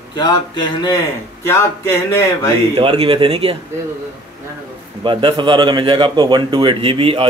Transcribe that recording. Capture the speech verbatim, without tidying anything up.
क्या कहने, क्या कहने भाई। इतवार की वैसे नहीं किया? दे दो, दे दो, जाने दो। बस दस हज़ार का मिल जाएगा आपको, one two eight G B.